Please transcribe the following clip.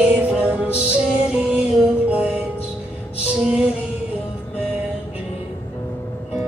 City of lights, city of magic.